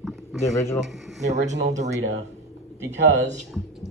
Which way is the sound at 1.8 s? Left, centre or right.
Right.